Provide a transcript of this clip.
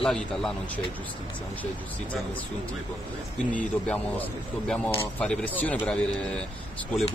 La vita, là non c'è giustizia, non c'è giustizia di nessun tipo. Quindi dobbiamo fare pressione per avere scuole.